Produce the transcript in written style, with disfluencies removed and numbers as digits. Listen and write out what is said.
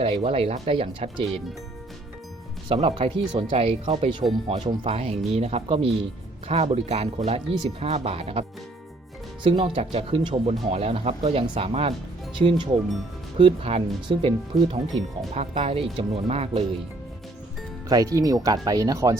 ลัยวลัยลักษณ์ได้อย่างชัดเจน สำหรับใครที่สนใจเข้าไปชมหอชมฟ้าแห่งนี้นะครับ ก็มีค่าบริการคนละ 25 บาทนะครับ ซึ่งนอกจากจะขึ้นชมบนหอแล้วนะครับ ก็ยังสามารถชื่นชมพืชพันธุ์ ซึ่งเป็นพืชท้องถิ่นของภาคใต้ได้อีกจำนวนมากเลย ใครที่มีโอกาสไปนคร